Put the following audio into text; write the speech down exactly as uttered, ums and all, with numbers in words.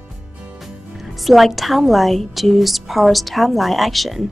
Select Timeline, choose Pause Timeline action.